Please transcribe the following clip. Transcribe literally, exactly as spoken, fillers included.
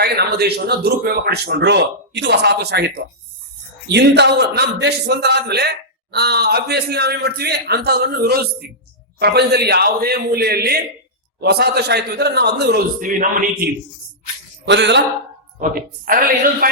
ನಮ್ಮ ದೇಶವನ್ನು ದುರುಪಯೋಗ ಪಡಿಸಿಕೊಂಡ್ರು. ಇದು ವಸಾಹತುಶಾಹಿತ್ವ. ಇಂತಹ ನಮ್ಮ ದೇಶ ಸ್ವತಂತ್ರ ಆದ್ಮೇಲೆ ಆಬ್ವಿಯಸ್ಲಿ ನಾವೇನ್ ಮಾಡ್ತೀವಿ? ಅಂತದನ್ನು ವಿರೋಧಿಸ್ತೀವಿ. ಪ್ರಪಂಚದಲ್ಲಿ ಯಾವುದೇ ಮೂಲೆಯಲ್ಲಿ ವಸಾಹತುಶಾಹಿತ್ವ ಇದ್ರೆ ನಾವು ಅದನ್ನ ವಿರೋಧಿಸ್ತೀವಿ, ನಮ್ಮ ನೀತಿ ಇದು. ಗೊತ್ತಿದಲ್ಲ? ಓಕೆ, ಅದರಲ್ಲಿ ಇನ್ನೊಂದು.